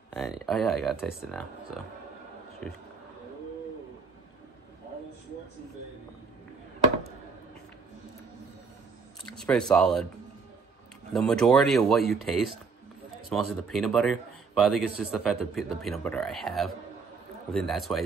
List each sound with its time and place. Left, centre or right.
0.1 s a man's voice: centre
9.2 s a man's voice: centre
11.1 s a man's voice: centre